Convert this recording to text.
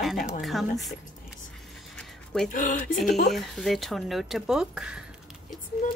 And it comes with a little notebook. It's